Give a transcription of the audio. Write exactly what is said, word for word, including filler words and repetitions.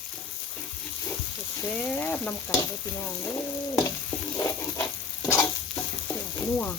แซ่บๆนำกันเด้อพี่น้องเด้อ แซ่บนัว